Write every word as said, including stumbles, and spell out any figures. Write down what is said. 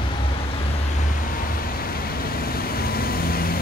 (no speech)